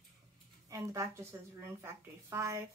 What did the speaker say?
And the back just says Rune Factory 5.